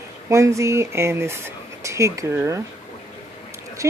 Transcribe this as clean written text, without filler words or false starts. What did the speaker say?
onesie and this Tigger.